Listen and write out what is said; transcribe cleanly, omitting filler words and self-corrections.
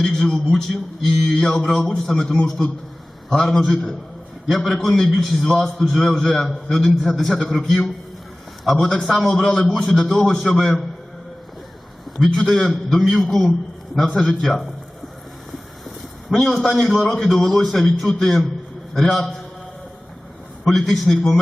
Рік живу в Бучі, і я обрав Бучу саме тому, що тут гарно жити. Я переконаний, більшість з вас тут живе вже не один десяток років, або так само обрали Бучу для того, щоб відчути домівку на все життя. Мені останні 2 роки довелося відчути ряд політичних моментів.